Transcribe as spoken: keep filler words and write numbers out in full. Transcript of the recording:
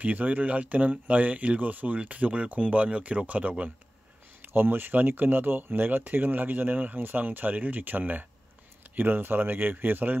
비서일을 할 때는 나의 일거수일투족을 공부하며 기록하더군. 업무 시간이 끝나도 내가 퇴근을 하기 전에는 항상 자리를 지켰네. 이런 사람에게 회사를